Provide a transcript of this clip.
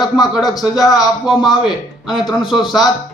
કડકમાં કડક સજા આપવામાં આવે અને 307.